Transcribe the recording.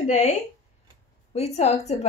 Today, we talked about.